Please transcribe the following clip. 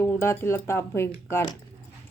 एवढा तिला ताप भयंकर.